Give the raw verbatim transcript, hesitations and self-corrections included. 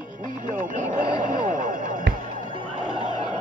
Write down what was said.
Leave no evil ignored.